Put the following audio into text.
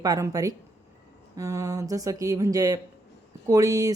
पारंपरिक, जसं की म्हणजे कोळी.